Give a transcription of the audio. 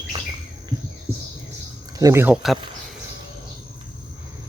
เล่มที่ 6 ครับ